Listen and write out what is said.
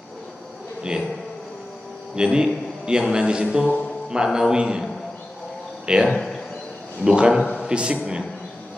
Ya. Jadi yang najis itu maknawinya, ya, bukan fisiknya.